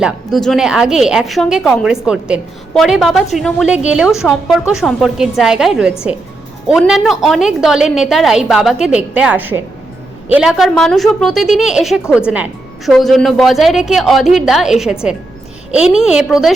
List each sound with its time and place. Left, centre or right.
0.0 s a woman's voice: centre